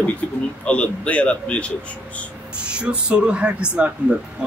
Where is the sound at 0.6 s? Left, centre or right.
Centre.